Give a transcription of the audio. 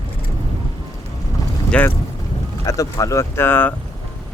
যাই হোক, এত ভালো একটা।